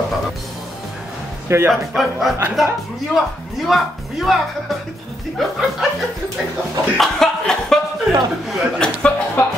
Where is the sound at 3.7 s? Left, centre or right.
Centre.